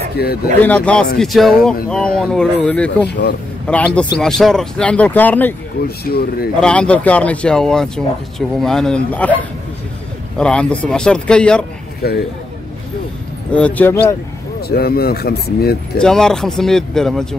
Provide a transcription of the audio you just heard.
وكاين هاد الهاسكي تا هو، ها هو نوريوه لكم، راه عنده 7 شهور. عنده ال carnet، كلشي وريك. راه عنده ال carnet تا هو، أنتم كتشوفوا معنا عند الأخ، راه عنده 7 شهور تكير. الثمن؟ ثمن 500 درهم. الثمن 500 درهم. أنتم.